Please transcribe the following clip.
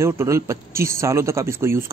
हो। टोटल 25 सालों तक आप इसको यूज़।